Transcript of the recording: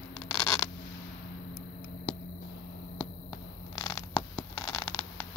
(no speech)